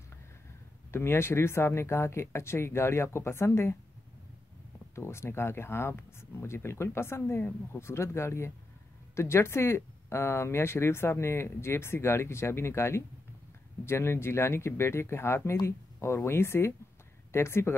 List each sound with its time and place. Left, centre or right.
0.9 s speech: left
4.9 s speech: left